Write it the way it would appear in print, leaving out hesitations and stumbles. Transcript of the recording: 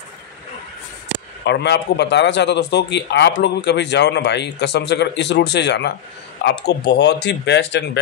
और मैं आपको बताना चाहता हूँ दोस्तों कि आप लोग भी कभी जाओ ना भाई, कसम से अगर इस रूट से जाना, आपको बहुत ही बेस्ट एंड।